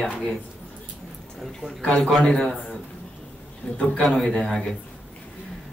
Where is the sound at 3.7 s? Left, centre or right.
Left.